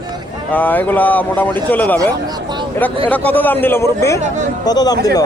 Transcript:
এগুলা মোটামুটি চলে যাবে। এটা এটা কত দাম দিল মুরব্বী? কত দাম দিল?